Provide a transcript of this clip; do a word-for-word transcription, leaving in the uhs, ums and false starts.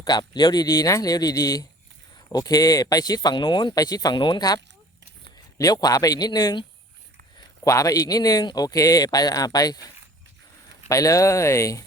กลับเลี้ยวดีๆนะเลี้ยวดีๆ โอเค ไปชิดฝั่งนู้น ไปชิดฝั่งนู้นครับ เลี้ยวขวาไปอีกนิดนึง ขวาไปอีกนิดนึง โอเค ไปอ่าไป ไปเลย